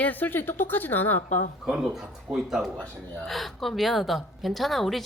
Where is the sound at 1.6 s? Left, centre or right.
Centre.